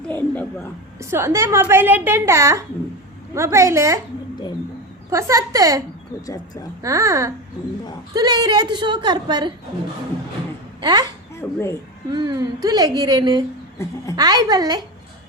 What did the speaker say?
So ಅಂದೇ mobile ಎಡ್ಡೆಂಡ mobile ಹೊಸತ್. ಹಾ, ತುಲೆ ಇರೇತು show ಕರ್ಪರ್. ಆ? ತುಲೆ ಗಿರೇನು ಆಯ್ ಬಲ್ಲೆ.